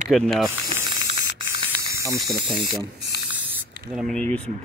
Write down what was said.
Good enough. I'm just going to paint them. Then I'm going to use some